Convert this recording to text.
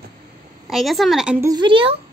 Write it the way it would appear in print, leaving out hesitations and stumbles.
I guess I'm gonna end this video.